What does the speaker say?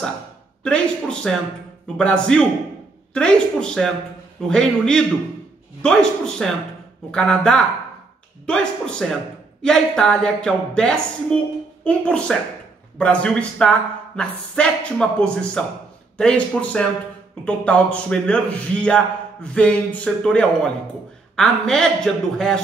3%. No Brasil, 3%. No Reino Unido, 2%. No Canadá, 2%. E a Itália, que é o décimo, 1%. O Brasil está na sétima posição, 3% do total de sua energia vem do setor eólico. A média do resto